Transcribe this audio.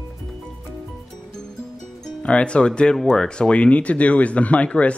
Alright, so it did work. So what you need to do is the micro